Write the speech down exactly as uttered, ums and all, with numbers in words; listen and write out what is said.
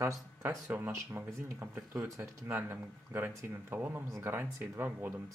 Casio в нашем магазине комплектуются оригинальным гарантийным талоном с гарантией два года.